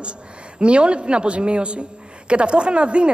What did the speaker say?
Μειώνετε την αποζημίωση και ταυτόχρονα δίνετε.